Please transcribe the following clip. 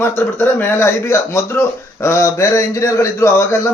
ಮಾಡ್ತಾರೆ ಬಿಡ್ತಾರೆ. ಮೇಲೆ IB ಮೊದಲು ಬೇರೆ ಇಂಜಿನಿಯರ್ಗಳಿದ್ರು, ಅವಾಗೆಲ್ಲ.